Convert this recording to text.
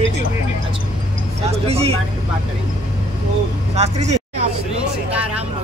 Shastri ji, Shastri ji. Shri Sitaram.